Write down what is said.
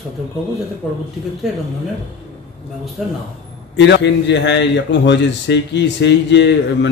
সতর্ক হবো যাতে পরবর্তী ক্ষেত্রে এরকম ধরনের ব্যবস্থা না হয়। এরকম যে হ্যাঁ এরকম হয়েছে, সেই কি সেই যে।